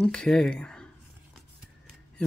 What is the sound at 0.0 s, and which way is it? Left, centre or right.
Speech, centre.